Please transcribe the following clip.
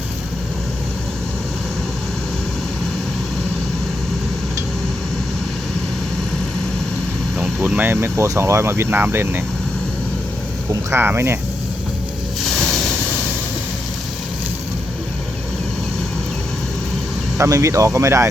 ลงทุนไหมแมคโคร200มาวิทน้ำเล่นเนี่ย คุ้มค่าไหมเนี่ย ถ้าไม่วิทย์ออกก็ไม่ได้